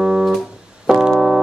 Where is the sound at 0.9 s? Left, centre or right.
Centre.